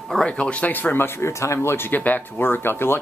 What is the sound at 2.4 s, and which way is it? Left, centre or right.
Speech, left.